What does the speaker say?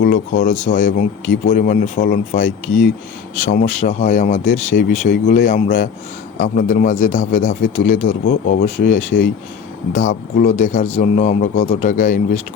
খরচ হয় এবং কি পরিমাণে ফলন পাই, কি সমস্যা হয় আমাদের, সেই বিষয়গুলোই আমরা আপনাদের মাঝে ধাপে ধাপে তুলে ধরবো। অবশ্যই সেই ধাপগুলো দেখার জন্য আমরা কত টাকা ইনভেস্ট।